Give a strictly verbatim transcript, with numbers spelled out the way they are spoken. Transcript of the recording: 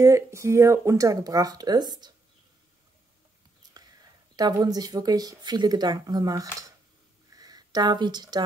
Hier untergebracht ist. Da wurden sich wirklich viele Gedanken gemacht. David,